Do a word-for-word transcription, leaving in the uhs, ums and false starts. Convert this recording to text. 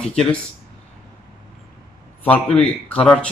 Fikiriz. Farklı bir karar.